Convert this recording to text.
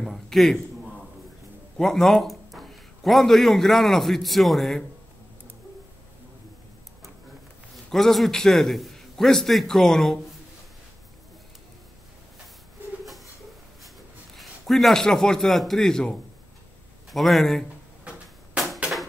Che qua, no, quando io ingrano la frizione, cosa succede? Questo è il cono. Qui nasce la forza d'attrito, va bene?